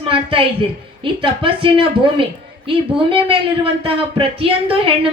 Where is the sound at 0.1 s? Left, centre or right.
Right.